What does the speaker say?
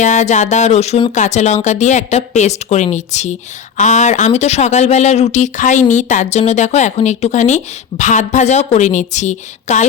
পেঁয়াজ, আদা, রসুন, কাঁচা লঙ্কা দিয়ে একটা পেস্ট করে নিচ্ছি। আর আমি তো সকালবেলা রুটি খাইনি, তার জন্য দেখো এখন একটুখানি ভাত ভাজাও করে নিচ্ছি। কাল।